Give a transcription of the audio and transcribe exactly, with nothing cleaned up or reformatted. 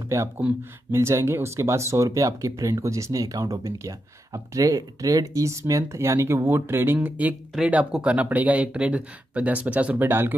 रुपये आपको मिल जाएंगे। उसके बाद सौ रुपये आपके फ्रेंड को जिसने अकाउंट ओपन किया। अब tray trade इस मंथ यानी कि वो ट्रेडिंग एक ट्रेड आपको करना पड़ेगा, एक ट्रेड दस पचास रुपये डाल के।